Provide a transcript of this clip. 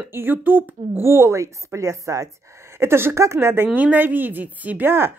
YouTube голой сплясать. Это же как надо ненавидеть себя,